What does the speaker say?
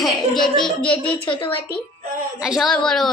যেটি যেটি ছোট বাটি আর সবাই বড়।